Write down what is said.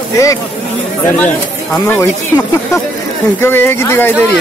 एक हमें वही क्योंकि एक ही दिखाई दे रही है।